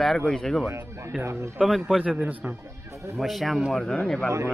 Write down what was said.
आएर गइसक्यो भन्छ। ए हजुर, तपाईँको परिचय दिनुहोस् न। म श्याम महर्जन, नेपाल।